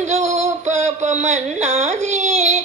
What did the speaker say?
పాపమన్నాది.